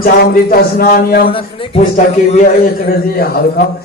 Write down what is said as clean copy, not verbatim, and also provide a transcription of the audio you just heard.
चामृत स्नानियम पुस्तकेभ्य एक हल्कम।